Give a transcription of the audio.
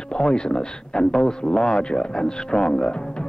Poisonous and both larger and stronger.